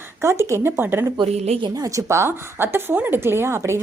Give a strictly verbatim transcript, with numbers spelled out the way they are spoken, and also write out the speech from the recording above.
கார்த்திக் என்ன பண்றேன்னு புரியல. என்ன ஆச்சுப்பா, அத்தை ஃபோன் எடுக்கலையா அப்படின்னு.